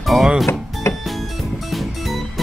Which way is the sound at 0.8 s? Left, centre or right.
Left.